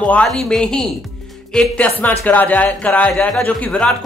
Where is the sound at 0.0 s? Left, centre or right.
Left.